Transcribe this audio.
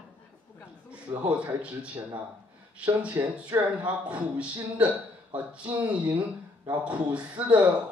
死后才值钱呐。生前虽然他苦心的经营，然后苦思的。